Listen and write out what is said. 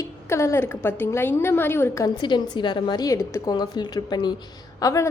கலரில் இருக்குது பார்த்தீங்களா? இந்த மாதிரி ஒரு கன்சிடென்சி வர மாதிரி எடுத்துக்கோங்க ஃபில்ட்ரு பண்ணி. அவ்வளோ.